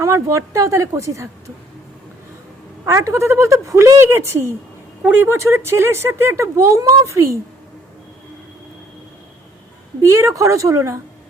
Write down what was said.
আমার বরটাও তাহলে কচি থাকতো। আর একটা কথা তো বলতে ভুলেই গেছি, 20 বছরের ছেলের সাথে একটা বৌমাও ফ্রি, বিয়েরও খরচ হলো না।